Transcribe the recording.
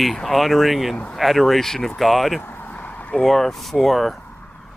Honoring and adoration of God, or for